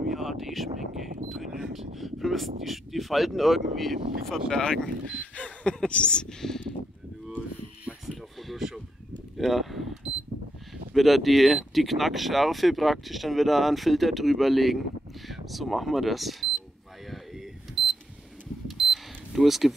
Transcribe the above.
HD-Schminke dringend. Wir müssen die Falten irgendwie verbergen. Du machst ja Photoshop. Ja. Wieder die Knackschärfe praktisch, dann wieder einen Filter drüber legen. So machen wir das. Oh, weia, ey. Du, es gibt